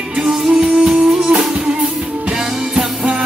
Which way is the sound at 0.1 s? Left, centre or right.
Centre.